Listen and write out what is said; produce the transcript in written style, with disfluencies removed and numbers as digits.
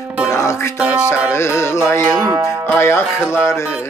Bırak da sarılayım ayaklarına.